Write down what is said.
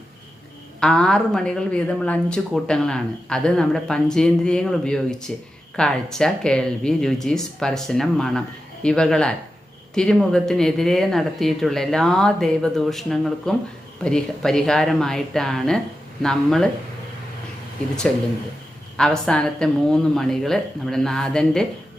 6 മണികൾ വീതമുള്ള 5 കൂട്ടങ്ങളാണ്. അത് നമ്മുടെ പഞ്ചേന്ദ്രിയങ്ങൾ ഉപയോഗിച്ച് കാഴ്ച, കേൾവി, രുചി, സ്പർശനം, മണം ഇവകളാൽ തിരുമുഖത്തിനെതിരെ നടത്തിയിട്ടുള്ള എല്ലാ ദൈവദൂഷണങ്ങൾക്കും പരിഹാരമായിട്ടാണ് നമ്മൾ ഇത് ചൊല്ലുന്നത്. അവസാനത്തെ 3 മണികൾ നമ്മുടെ നാഥന്റെ